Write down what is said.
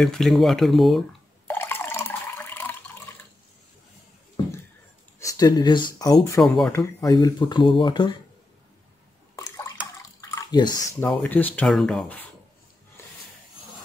I'm filling water more. Still it is out from water. I will put more water. Yes, now it is turned off.